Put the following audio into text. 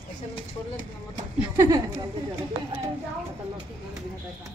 ऐसे लोग छोड़ ले।